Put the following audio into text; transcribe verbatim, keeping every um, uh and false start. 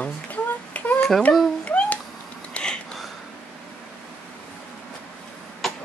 Come on, come on, Come on. Come on.